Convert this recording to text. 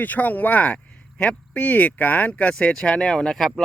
ช่องว่า Happy การเกษตร Channel นะครับ